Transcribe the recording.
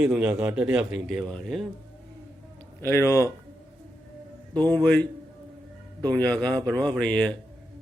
3ညကတတိယဖရင်တဲပါတယ်။အဲဒီတော့3ပိတ်3ညကပထမဖရင်ရဲ့